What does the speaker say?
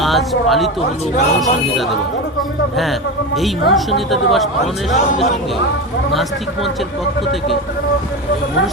আজ পালিত হলো মনুসংহিতা দিবস। হ্যাঁ, এই মনুসংহিতা দিবস পালনের সঙ্গে সঙ্গে নাস্তিক মঞ্চের পক্ষ থেকে মনু।